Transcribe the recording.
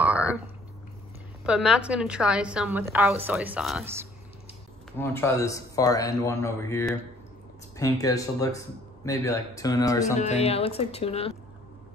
But Matt's gonna try some without soy sauce. I'm gonna try this far end one over here. It's pinkish. It looks maybe like tuna or something. Yeah, it looks like tuna.